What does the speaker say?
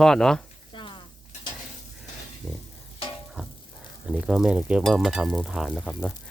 ทอดเนาะ จ้า เนี่ย ครับ อันนี้ก็แม่นกแก้วว่ามาทำโรงทานนะครับนะ